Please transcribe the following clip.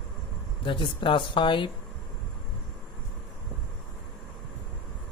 that is plus 5.